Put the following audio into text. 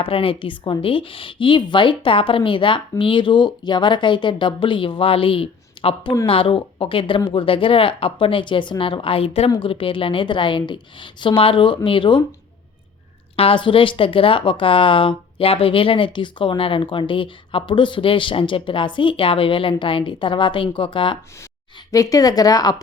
అనేది తీసుకోండి. ఈ వైట్ పేపర్ మీద మీరు ఎవరికైతే డబ్బులు ఇవ్వాలి, అప్పున్నారు, ఒక ఇద్దరు ముగ్గురు దగ్గర అప్పు అనేది చేస్తున్నారు, ఆ ఇద్దరు ముగ్గురు పేర్లు అనేది రాయండి. సుమారు మీరు ఆ సురేష్ దగ్గర ఒక 50,000 అనేది తీసుకో ఉన్నారనుకోండి, అప్పుడు సురేష్ అని చెప్పి రాసి 50,000 అని రాయండి. తర్వాత ఇంకొక వ్యక్తి దగ్గర అప్పు.